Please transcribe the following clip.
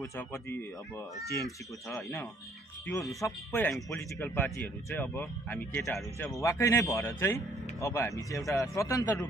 छ, कति अब टिएमसीको छ होइन। त्योहरू सबै हामी पोलिटिकल पार्टीहरू चाहिँ अब हामी केटाहरू चाहिँ अब वाक्कै नै भएर चाहिँ अब हामी चाहिँ एउटा स्वतन्त्र रूप।